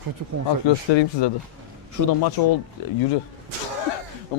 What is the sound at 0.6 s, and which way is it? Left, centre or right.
Speech, left.